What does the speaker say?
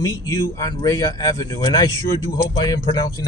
Meet you on Rea Avenue, and I sure do hope I am pronouncing